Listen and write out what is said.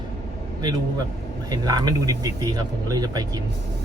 ไม่รู้แบบเห็นร้านมันดูดิบๆดีครับ ผมก็เลยจะไปกิน